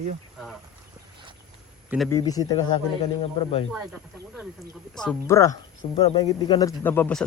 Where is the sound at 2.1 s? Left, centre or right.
Centre.